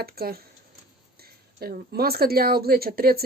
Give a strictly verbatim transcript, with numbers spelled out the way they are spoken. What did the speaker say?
Маска для обличчя тридцять.